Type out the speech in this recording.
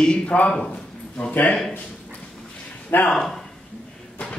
Problem, okay? Now,